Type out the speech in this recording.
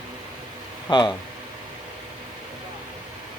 হ্যাঁ।